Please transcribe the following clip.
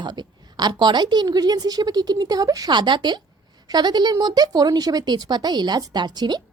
হবে। আর কড়াইতে ইনগ্রিডিয়েন্টস হিসেবে কী কী নিতে হবে? সাদা তেল, সাদা তেলের মধ্যে ফোড়ন হিসেবে তেজপাতা, এলাচ, দারচিনি।